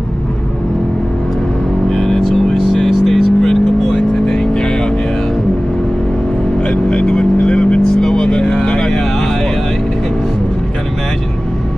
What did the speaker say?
Yeah, that's always stays a critical point, I think. Yeah. I do it a little bit slower than I did before. I can imagine.